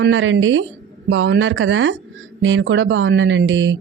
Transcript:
ఉన్నారండి? బాగున్నారు కదా? నేను కూడా బాగున్నానండి.